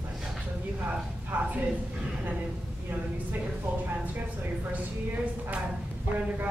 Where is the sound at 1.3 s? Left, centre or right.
Right.